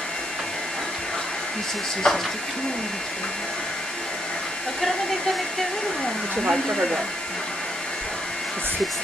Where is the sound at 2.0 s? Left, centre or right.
Centre.